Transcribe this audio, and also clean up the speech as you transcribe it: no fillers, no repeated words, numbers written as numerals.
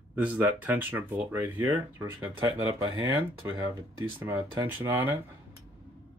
This is that tensioner bolt right here. So we're just going to tighten that up by hand until we have a decent amount of tension on it.